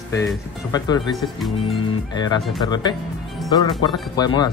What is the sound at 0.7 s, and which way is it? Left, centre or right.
Speech, centre.